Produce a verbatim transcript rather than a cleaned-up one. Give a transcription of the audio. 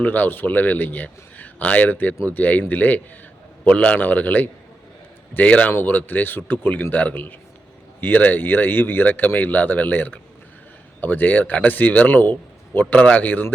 அவர் சொல்லவே இல்லைங்க. ஆயிரத்தி எட்நூற்றி ஐந்திலே பொல்லானவர்களை ஜெயராமபுரத்திலே சுட்டுக் கொள்கின்றார்கள் ஈர ஈர ஈவு இரக்கமே இல்லாத வெள்ளையர்கள். அப்போ ஜெய கடைசி விரலும் ஒற்றராக இருந்து.